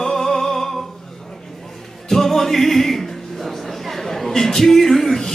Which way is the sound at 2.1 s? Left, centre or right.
Centre.